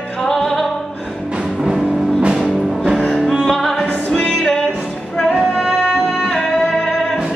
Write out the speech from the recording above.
Come, my sweetest friend.